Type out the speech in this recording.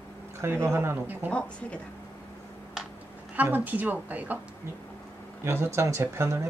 카이로 하나 놓고. 세 개다. 한번 뒤집어 볼까 이거? 6장 재편을.